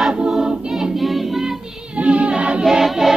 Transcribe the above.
Bukundi. Nilageke.